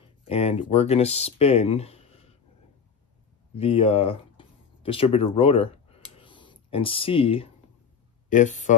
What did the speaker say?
And we're gonna spin the distributor rotor and see if